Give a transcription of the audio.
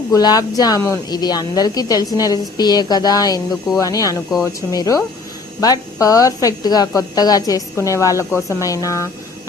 గులాబ్ జామున్ ఇది అందరికీ తెలిసిన రెసిపీయే కదా, ఎందుకు అని అనుకోవచ్చు మీరు. బట్ పర్ఫెక్ట్గా కొత్తగా చేసుకునే వాళ్ళ కోసమైనా.